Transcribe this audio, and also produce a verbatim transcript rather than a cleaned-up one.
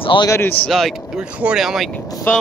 All I gotta do is like record it on my phone.